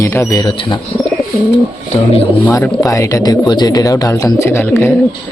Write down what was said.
এটা বের হচ্ছে না। তো আমি হুমার পায়রিটা দেখবো যে এটাও ঢাল টানছে কালকে।